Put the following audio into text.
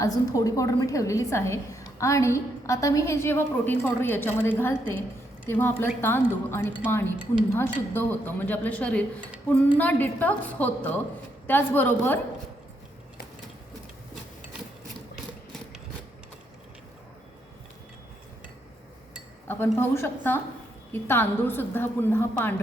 अजून थोडी पावडर मी ठेवलेलीच आहे. आणि आता मी हे जेव्हा प्रोटीन पावडर याच्यामध्ये घालते तेव्हा आपलं तांदूळ आणि पाणी पुन्हा शुद्ध होतं, म्हणजे आपलं शरीर पुन्हा डिटॉक्स होतं. त्याचबरोबर आपण पाहू शकता की तांदूळसुद्धा पुन्हा पांढरा.